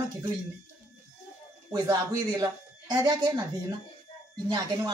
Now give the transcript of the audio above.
Kĩthũinĩ. Wĩsaa kwĩthĩla ethĩa kena thĩna, inyake nĩwa.